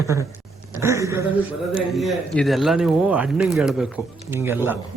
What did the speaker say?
ಬಾದಾಮಿ ಬರೋದೇ ಹಂಗೆ. ಇದೆಲ್ಲ ನೀವು ಅಣ್ಣಂಗೆ ಹೇಳ್ಬೇಕು ನಿಂಗೆಲ್ಲ.